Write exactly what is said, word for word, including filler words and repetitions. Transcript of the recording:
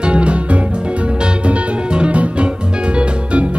(no speech)